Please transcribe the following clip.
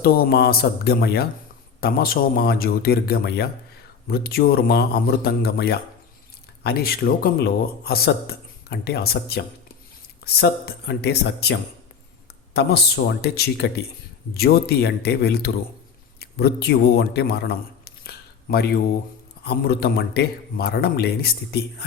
మా సద్గమయ తమసోమా జ్యోతిర్గమయ మృత్యోర్మా అమృతంగమయ అనే శ్లోకంలో అసత్ అంటే అసత్యం, సత్ అంటే సత్యం, తమస్సు అంటే చీకటి, జ్యోతి అంటే వెలుతురు, మృత్యువు అంటే మరణం మరియు అమృతం అంటే మరణం లేని స్థితి.